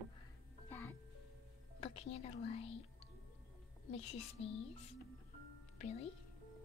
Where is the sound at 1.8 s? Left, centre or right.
Left.